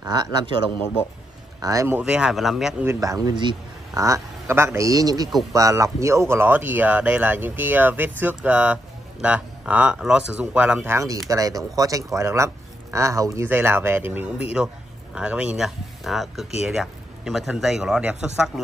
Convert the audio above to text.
Đó, 5 triệu đồng một bộ. Đấy, mỗi V2 và 5 m nguyên bản nguyên zin. Đó, các bác để ý những cái cục lọc nhiễu của nó thì đây là những cái vết xước đây. Đó, nó sử dụng qua 5 tháng thì cái này cũng khó tránh khỏi được lắm. Đó, hầu như dây nào về thì mình cũng bị thôi. Đó, các bác nhìn nha. Đó, cực kỳ đẹp. Nhưng mà thân dây của nó đẹp xuất sắc luôn.